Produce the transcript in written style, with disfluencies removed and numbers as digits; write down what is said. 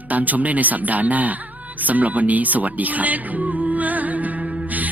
ตามชมได้ในสัปดาห์หน้าสำหรับวันนี้สวัสดีครับ